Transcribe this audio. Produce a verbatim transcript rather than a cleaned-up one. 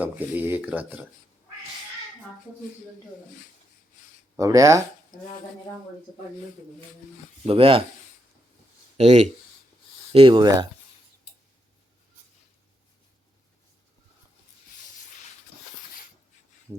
काम केलं एक रात्र. आताच उचलून ठेवलं. बाबड्या. रागाने रांगोळीचं पडलं होतं बघा. बब्या, ए ए बब्या.